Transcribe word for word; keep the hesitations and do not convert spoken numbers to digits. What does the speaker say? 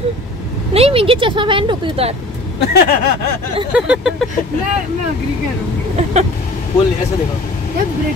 नहीं मिंकी चश्मा पहन, टोपी उतार। मैं मैं अग्री करूंगी। बोल नहीं, ऐसा देखो।